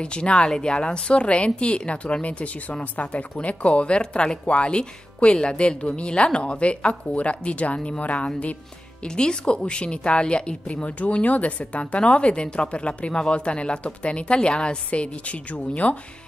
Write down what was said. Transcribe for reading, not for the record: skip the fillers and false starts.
Originale di Alan Sorrenti, naturalmente ci sono state alcune cover, tra le quali quella del 2009 a cura di Gianni Morandi. Il disco uscì in Italia il 1 giugno del 79 ed entrò per la prima volta nella top 10 italiana il 16 giugno.